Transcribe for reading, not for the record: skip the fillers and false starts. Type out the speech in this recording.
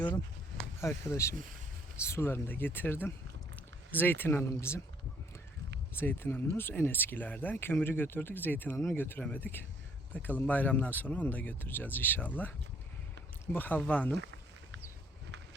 Arkadaşım sularını da getirdim. Zeytin Hanım bizim. Zeytin Hanım'ımız en eskilerden. Kömürü götürdük, Zeytin Hanım'ı götüremedik. Bakalım bayramdan sonra onu da götüreceğiz inşallah. Bu Havva Hanım.